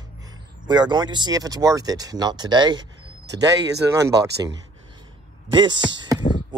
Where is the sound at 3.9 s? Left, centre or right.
Centre.